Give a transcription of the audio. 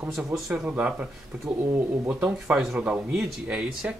Como se eu fosse rodar, porque o botão que faz rodar o MIDI é esse aqui.